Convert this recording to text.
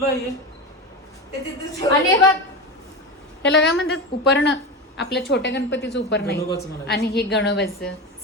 आणि हे बघ, त्याला काय म्हणतात, उपरणं. आपल्या छोट्या गणपतीचं उपरणं आहे. गणोबाचं म्हणायचं. आणि हे गणोबाचं.